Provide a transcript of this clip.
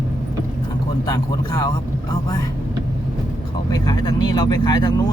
ต่างคนต่างขนข้าวครับ เอาไป เขาไปขายทางนี้เราไปขายทางนู้น